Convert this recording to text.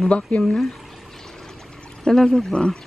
Vacuum na? Talaga ba?